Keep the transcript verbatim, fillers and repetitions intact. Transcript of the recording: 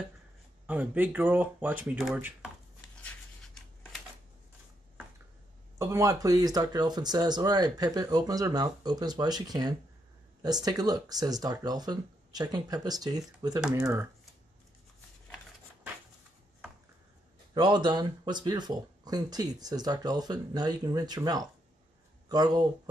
I'm a big girl. Watch me, George. Open wide, please, Doctor Elephant says. All right, Peppa opens her mouth, opens wide as she can. Let's take a look, says Doctor Elephant, checking Peppa's teeth with a mirror. They're all done. What's beautiful? Clean teeth, says Doctor Elephant. Now you can rinse your mouth. Gargle.